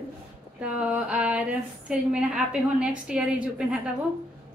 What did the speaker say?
ᱛᱚ ᱟᱨ ᱪᱮᱫ ᱤᱧ ᱢᱮᱱᱟ, ᱟᱯᱮ ᱦᱚᱸ ᱱᱮᱠᱥᱴ ᱤᱭᱟᱨ ᱦᱤᱡᱩᱜ ᱯᱮ ᱱᱟᱦᱟᱜ ᱛᱟᱵᱚ᱾